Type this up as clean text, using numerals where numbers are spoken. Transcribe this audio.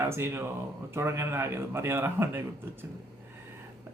ఆ సీను చూడగానే నాకు ఏదో మర్యాద రామన్నే గుర్తొచ్చింది.